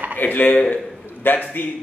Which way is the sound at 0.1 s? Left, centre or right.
Left.